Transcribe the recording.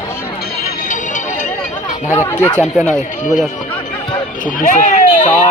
দেখা যাক কে চ্যাম্পিয়ন হয় 2024-এ। 4।